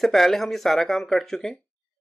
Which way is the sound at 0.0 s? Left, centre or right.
Centre.